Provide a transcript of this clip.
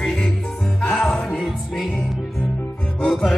Víc a o nic míň. Úplně.